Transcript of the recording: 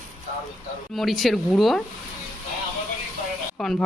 মরিচের গুঁড়ো।